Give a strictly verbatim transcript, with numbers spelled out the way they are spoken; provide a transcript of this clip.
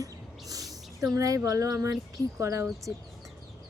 তোমরাই বলো আমার কি করা উচিত।